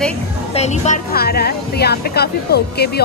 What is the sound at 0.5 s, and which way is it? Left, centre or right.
A woman's voice, centre.